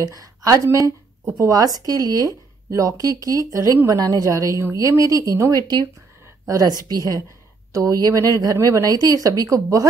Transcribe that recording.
आज मैं उपवास के लिए लौकी की रिंग बनाने जा रही हूँ। ये मेरी इनोवेटिव रेसिपी है। तो ये मैंने घर में बनाई थी, सभी को बहुत।